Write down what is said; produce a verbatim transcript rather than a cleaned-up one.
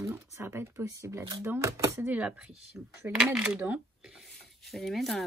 Non, ça va pas être possible là-dedans, c'est déjà pris. Je vais les mettre dedans. Je vais les mettre dans la